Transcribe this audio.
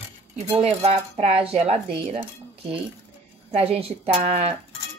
E vou levar pra geladeira, ok? Pra gente tá